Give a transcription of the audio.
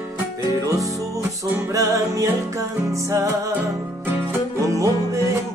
Pero su sombra me alcanza, como.